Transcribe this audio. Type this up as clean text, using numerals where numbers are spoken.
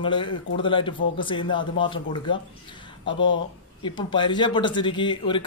നിങ്ങൾ കൂടുതലായിട്ട് ഫോക്കസ് ചെയ്യുന്ന അത് മാത്രം കൊടുക്കുക. അപ്പോൾ ഇപ്പം പരിചയപ്പെട്ട സ്ഥിതിക്ക് ഒരു